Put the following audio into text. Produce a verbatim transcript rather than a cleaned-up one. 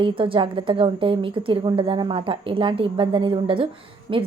జాగ్రత్తగా ఉంటే మీకు తిరుగుండదన్నమాట. ఎలాంటి ఇబ్బంది అనేది ఉండదు. మీరు.